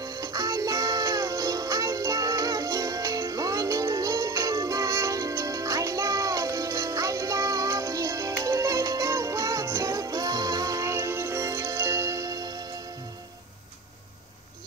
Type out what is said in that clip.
I love you, I love you, morning, noon, and night. I love you, I love you, you make the world so bright.